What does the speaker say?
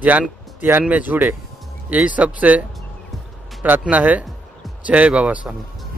ध्यान में जुड़े, यही सबसे प्रार्थना है। जय बाबा स्वामी।